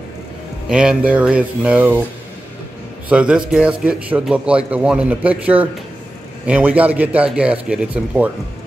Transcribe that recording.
And there is no, so this gasket should look like the one in the picture, and we got to get that gasket, it's important.